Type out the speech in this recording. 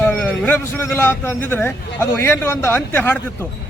ವಿರೋಧಿಸುವುದಿಲ್ಲ ಅಂತ ಅಂದಿದ್ರೆ ಅದು ಏನ್ರ ಒಂದು ಅಂತ್ಯ ಹಾಡ್ತಿತ್ತು.